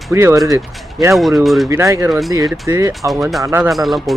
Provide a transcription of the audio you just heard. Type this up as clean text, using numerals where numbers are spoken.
புரிய வருது. ஏன்னா ஒரு விநாயகர் வந்து எடுத்து அவங்க வந்து அன்னதானம்லாம்.